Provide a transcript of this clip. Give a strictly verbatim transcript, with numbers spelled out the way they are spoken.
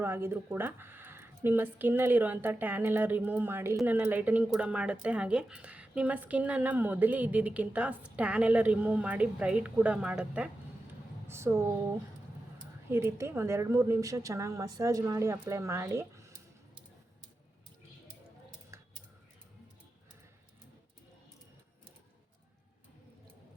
ಆಗಿದ್ರೂ ಕೂಡ ನಿಮ್ಮ ಸ್ಕಿನ್ನಲ್ಲಿರುವಂಥ ಟ್ಯಾನ್ ಎಲ್ಲ ರಿಮೂವ್ ಮಾಡಿ ನನ್ನ ಲೈಟನಿಂಗ್ ಕೂಡ ಮಾಡುತ್ತೆ. ಹಾಗೆ ನಿಮ್ಮ ಸ್ಕಿನ್ನನ್ನು ಮೊದಲೇ ಇದ್ದಿದ್ದಕ್ಕಿಂತ ಟ್ಯಾನ್ ಎಲ್ಲ ರಿಮೂವ್ ಮಾಡಿ ಬ್ರೈಟ್ ಕೂಡ ಮಾಡುತ್ತೆ. ಸೊ ಈ ರೀತಿ ಒಂದು ಎರಡು ಮೂರು ನಿಮಿಷ ಚೆನ್ನಾಗಿ ಮಸಾಜ್ ಮಾಡಿ ಅಪ್ಲೈ ಮಾಡಿ.